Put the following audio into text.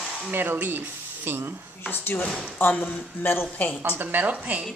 Metal leaf thing. You just do it on the metal paint. On the metal paint.